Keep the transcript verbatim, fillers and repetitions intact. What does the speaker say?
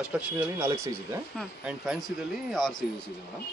ಅಷ್ಟಲಕ್ಷ್ಮಿಯಲ್ಲಿ ನಾಲ್ಕು ಸೈಜ್ ಇದೆ ಅಂಡ್ ಫ್ಯಾನ್ಸಿದಲ್ಲಿ ಆರು ಸೈಜಸ್ ಇದೆ ಮೇಡಮ್.